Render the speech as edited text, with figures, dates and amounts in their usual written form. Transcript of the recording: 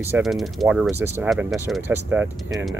7 water resistant. I haven't necessarily tested that in